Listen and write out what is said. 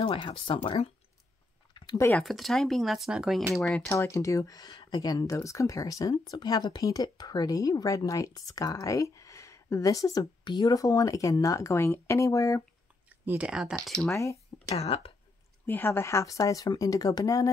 I have somewhere. But yeah, for the time being, that's not going anywhere until I can do, again, those comparisons. So we have a Paint It Pretty Red Night Sky. This is a beautiful one. Again, not going anywhere. Need to add that to my app. We have a half size from Indigo Banana.